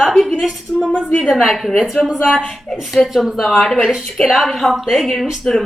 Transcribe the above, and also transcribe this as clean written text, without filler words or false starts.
Bir güneş tutulmamız, bir de Merkür Retromuz var. Venüs Retromuz da vardı. Böyle şükela bir haftaya girmiş durumda.